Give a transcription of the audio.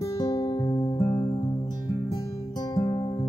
(no speech)